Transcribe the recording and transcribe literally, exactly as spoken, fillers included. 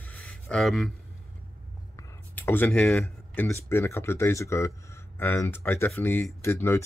Um, I was in here in this bin a couple of days ago, and I definitely did notice.